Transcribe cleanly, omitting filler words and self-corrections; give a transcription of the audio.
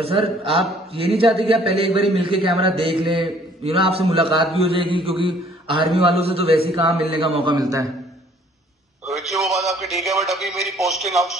Sir आप ये नहीं चाहते कि आप पहले एक बार मिलके कैमरा देख लें, आपसे मुलाकात भी हो जाएगी, क्योंकि आर्मी वालों से तो वैसे ही कहाँ मिलने का मौका मिलता है। रोहित जी वो बात आपकी ठीक है, बट अभी मेरी पोस्टिंग आउट।